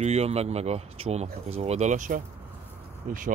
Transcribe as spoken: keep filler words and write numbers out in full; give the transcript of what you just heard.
Meg, meg a csónaknak az oldala se. És a